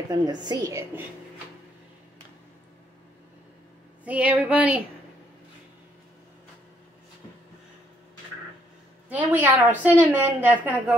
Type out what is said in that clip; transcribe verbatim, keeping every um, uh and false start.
Them to see it. See, everybody? Then we got our cinnamon that's gonna go.